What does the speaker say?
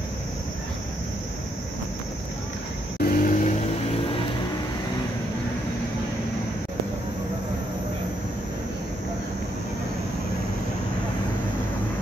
(no speech)